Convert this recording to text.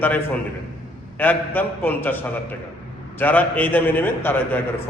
তারাই ফোন দিবেন। একদম 50,000 টাকা। যারা এই দামে নেবেন তারাই দয়া করে।